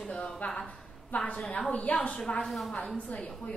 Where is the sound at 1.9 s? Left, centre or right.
Left.